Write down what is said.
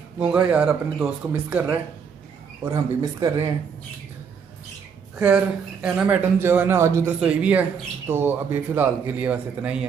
गूंगा यार अपने दोस्त को मिस कर रहा है और हम भी मिस कर रहे हैं। खैर एना मैडम जो है ना आज उधर सोई भी है, तो अभी फ़िलहाल के लिए बस इतना ही है।